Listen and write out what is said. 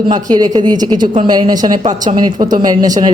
মাখিয়ে রেখে দিয়েছি কিছুক্ষণ ম্যারিনেশনে, 5-6 মিনিট মতো ম্যারিনেশনে।